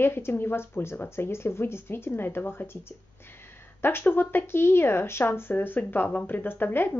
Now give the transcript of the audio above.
Грех этим не воспользоваться, если вы действительно этого хотите. Так что вот такие шансы судьба вам предоставляет.